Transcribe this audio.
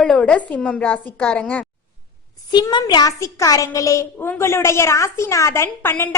சிம்மம் ராசிக்காரங்க. சிம்மம் ராசிக்காரங்களே, உங்களுடைய ராசிநாதன் 12.